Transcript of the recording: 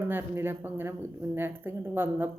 അറിഞ്ഞില്ല. അപ്പം ഇങ്ങനെ നേരത്തെ ഇങ്ങോട്ട് വന്നപ്പോൾ.